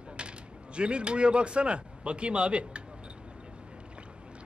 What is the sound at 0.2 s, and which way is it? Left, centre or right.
Speech, right.